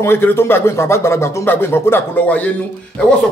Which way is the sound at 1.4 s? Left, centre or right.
Left.